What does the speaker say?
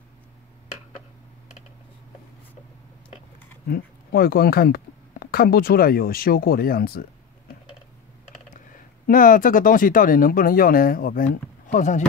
外观看不出来有修过的样子。那这个东西到底能不能用呢？我们放上去。